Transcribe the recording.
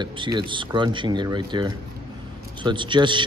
See, it's scrunching it right there. So it's just